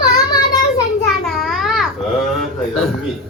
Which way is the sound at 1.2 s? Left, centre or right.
Centre.